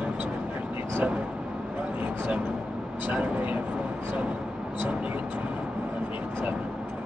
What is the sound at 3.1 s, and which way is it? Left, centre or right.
Speech, right.